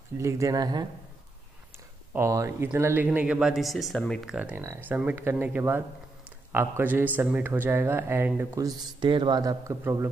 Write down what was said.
लिख देना है और इतना लिखने के बाद इसे सबमिट कर देना है। सबमिट करने के बाद आपका जो है सबमिट हो जाएगा एंड कुछ देर बाद आपका प्रॉब्लम।